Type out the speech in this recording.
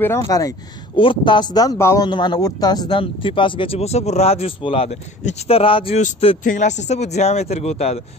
Beraman, qarang. O'rtasidan ballonni mana o'rtasidan tepasigacha bo'lsa, bu radius bo'ladi. Ikkita radiusni tenglashtirsa, bu diametrga o'tadi.